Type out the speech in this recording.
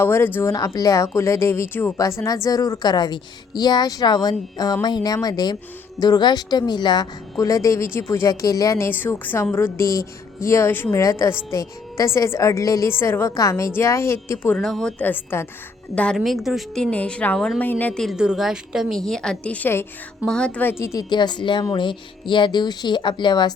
आवर्जून आपल्या कुलदेवीची उपासना जरूर करावी. या श्रावण महिन्यामध्ये दुर्गाष्टमीला कुलदेवीची पूजा केल्याने सुख, समृद्धी, यश मिळत असते. तसेच अडलेली सर्व कामे जी आहेत ती पूर्ण होत असतात. धार्मिक दृष्टीने श्रावण महिन्यातील दुर्गाष्टमी ही अतिशय महत्त्वाची तिथी असल्यामुळे या दिवशी आपल्या.